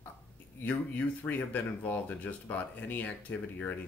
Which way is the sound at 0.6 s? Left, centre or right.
Left.